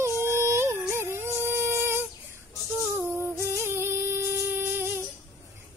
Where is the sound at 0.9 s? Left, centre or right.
Right.